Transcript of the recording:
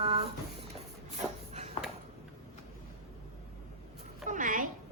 Voor mij.